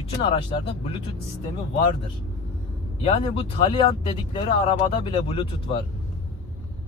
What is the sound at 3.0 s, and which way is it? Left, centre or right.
Speech, centre.